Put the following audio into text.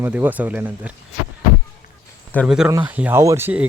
मध्ये बसवल्यानंतर. तर मित्रांनो, ह्या वर्षी.